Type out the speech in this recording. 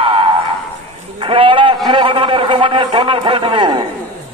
களத்திலே வந்து கொண்டிருக்கும் வண்டி 92.